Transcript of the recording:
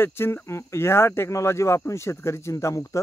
ह्या टेक्नॉलॉजी वापरून शेतकरी चिंतामुक्त.